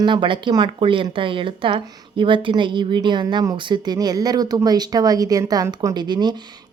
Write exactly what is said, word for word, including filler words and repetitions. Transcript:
ಬಳಕೆ ಮಾಡಿಕೊಳ್ಳಿ ಅಂತ ಹೇಳುತ್ತಾ ಇವತ್ತಿನ ಈ ವಿಡಿಯೋನ ಮುಗಿಸುತ್ತೀನಿ. ಎಲ್ಲರಿಗೂ ತುಂಬ ಇಷ್ಟವಾಗಿದೆ ಅಂತ ಅಂದ್ಕೊಂಡಿದ್ದೀನಿ.